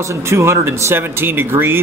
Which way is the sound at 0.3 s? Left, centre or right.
Right.